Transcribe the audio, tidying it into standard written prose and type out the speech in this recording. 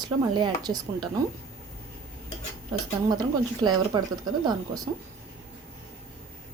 మళ్ళీ యాడ్ చేసుకుంటాను. ప్రస్తుతానికి మాత్రం కొంచెం ఫ్లేవర్ పడుతుంది కదా, దానికోసం.